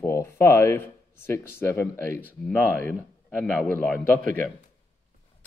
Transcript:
4, 5, 6, 7, 8, 9, and now we're lined up again.